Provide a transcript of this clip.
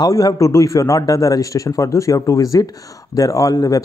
How you have to do if you have not done the registration for this, you have to visit their all website.